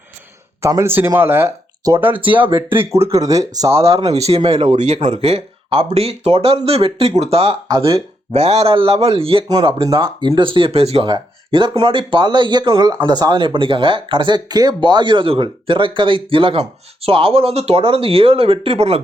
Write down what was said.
தமிழ் சினிமாவில் தொடர்ச்சியாக வெற்றி கொடுக்கறது சாதாரண விஷயமே இல்லை ஒரு இயக்குனருக்கு. அப்படி தொடர்ந்து வெற்றி கொடுத்தா அது வேற லெவல் இயக்குனர் அப்படின்னு தான் இண்டஸ்ட்ரியை பேசிக்குவாங்க. இதற்கு முன்னாடி பல இயக்குநர்கள் அந்த சாதனை பண்ணிக்காங்க. கடைசியாக கே பாக்யராஜ் அவர்கள், திரைக்கதை திலகம். ஸோ அவர் வந்து தொடர்ந்து 7 வெற்றி படங்களை.